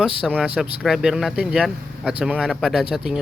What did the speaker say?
Sa mga subscriber natin dyan at sa mga napadaan sa ating.